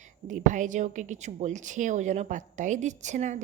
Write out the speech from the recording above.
দিভাই যে ওকে কিছু বলছে ও যেন পাত্তাই দিচ্ছে না।